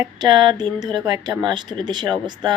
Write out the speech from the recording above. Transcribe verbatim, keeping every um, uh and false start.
একটা দিন ধরে, কয়েকটা মাস ধরে দেশের অবস্থা।